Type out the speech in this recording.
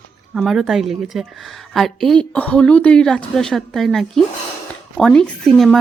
আমারও তাই লেগেছে। আর এই হলুদ এই রাজপ্রাসাদটায় নাকি অনেক সিনেমা।